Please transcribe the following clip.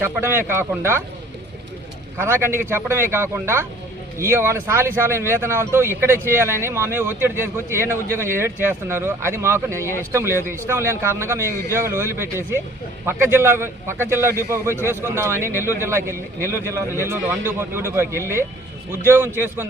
చెప్పడమే కాకుండా, కరాఖండికి చెప్పడమే కాకుండా ఈ వాళ్ళ సాలిసాలైన వేతనాలతో ఇక్కడే చేయాలని మా మీద ఒత్తిడి చేసుకొచ్చి ఏమైనా ఉద్యోగం చేసేట్టు చేస్తున్నారు. అది మాకు ఇష్టం లేదు. ఇష్టం లేని కారణంగా మేము ఉద్యోగాలు వదిలిపెట్టేసి పక్క జిల్లా డిపోకి పోయి చేసుకుందామని నెల్లూరు జిల్లాకి వెళ్ళి, నెల్లూరు 1 డిపో 2 డిపోకి వెళ్ళి ఉద్యోగం చేసుకుందాం.